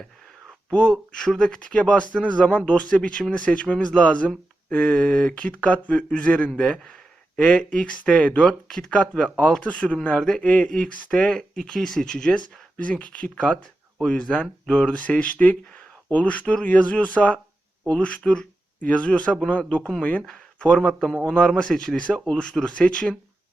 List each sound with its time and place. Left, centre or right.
0.7 s a man's voice: centre
21.9 s speech: centre